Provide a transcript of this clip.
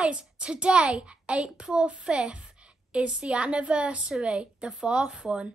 Guys, today, April 5th, is the anniversary, the fourth one.